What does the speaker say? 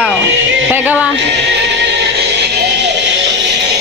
Pega lá.